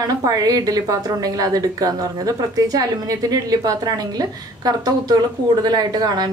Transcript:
പഴയ ഇഡ്ഡലി പാത്രം ഉണ്ടെങ്കിൽ അത് എടുക്കുക എന്ന് പറഞ്ഞത്. പ്രത്യേകിച്ച് അലുമിനിയത്തിന്റെ ഇഡ്ഡലി പാത്രമാണെങ്കിൽ കറുത്ത കുത്തുകൾ കൂടുതലായിട്ട് കാണാൻ.